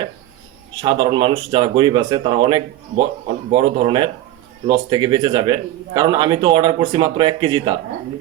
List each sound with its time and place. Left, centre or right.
0.8 s a man's voice: centre